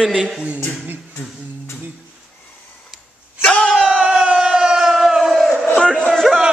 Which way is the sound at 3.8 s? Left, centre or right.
Right.